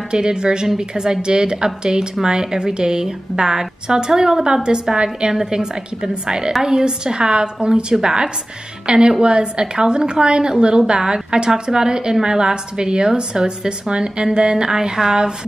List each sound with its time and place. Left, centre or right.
0.1 s a woman's voice: right